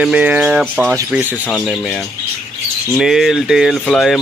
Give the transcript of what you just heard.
में है, 5 पीस इस खाने में है। Nail tell fly.